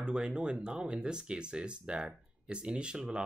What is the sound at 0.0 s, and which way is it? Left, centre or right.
Speech, centre.